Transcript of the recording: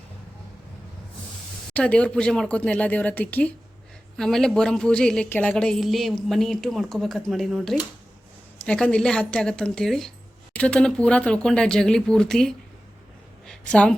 ದೇವ್ರ ಪೂಜೆ ಮಾಡ್ಕೋತೀನಿ ಎಲ್ಲ ದೇವ್ರ ತಿಕ್ಕಿ. ಆಮೇಲೆ ಬೋರಮ್ಮ ಪೂಜೆ ಇಲ್ಲೇ ಕೆಳಗಡೆ ಇಲ್ಲೇ ಮನೆ ಇಟ್ಟು ಮಾಡ್ಕೋಬೇಕಂತ ಮಾಡಿ ನೋಡ್ರಿ, ಯಾಕಂದ್ರೆ ಇಲ್ಲೇ ಹತ್ತಿ ಆಗತ್ತಂತೇಳಿ. ಇಷ್ಟೊತ್ತನ ಪೂರಾ ತೊಳ್ಕೊಂಡೆ ಜಗಲಿ ಪೂರ್ತಿ. ಸಾಮ್.